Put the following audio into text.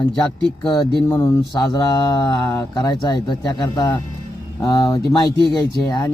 जागतिक दिन म्हणून साजरा करायचा आहे, तर त्याकरता ती माहिती घ्यायची आहे. आणि.